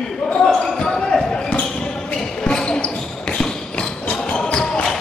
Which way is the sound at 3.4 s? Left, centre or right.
Centre.